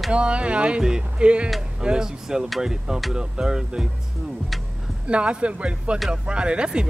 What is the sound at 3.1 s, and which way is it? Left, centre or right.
Speech, centre.